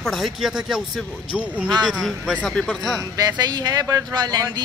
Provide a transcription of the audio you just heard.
पढ़ाई किया था क्या, उससे जो उम्मीदें थी वैसा पेपर था? वैसा ही है, पर थोड़ा लेंदी।